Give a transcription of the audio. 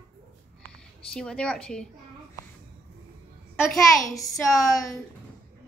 See what they're up to. Okay, so.